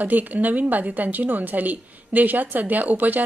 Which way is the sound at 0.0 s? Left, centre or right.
Right.